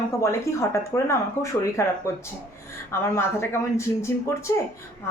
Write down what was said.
আমাকে বলে কি, হঠাৎ করে না আমার খুব শরীর খারাপ করছে, আমার মাথাটা কেমন ঝিমঝিম করছে।